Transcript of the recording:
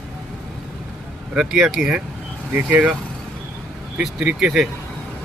रतिया की है। देखिएगा किस तरीके से।